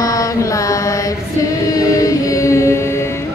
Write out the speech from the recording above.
Long life to you.